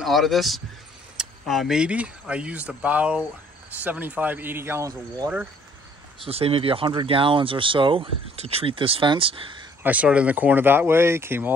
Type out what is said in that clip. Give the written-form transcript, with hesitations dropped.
Out of this, maybe I used about 75, 80 gallons of water. So say maybe 100 gallons or so to treat this fence. I started in the corner that way, came all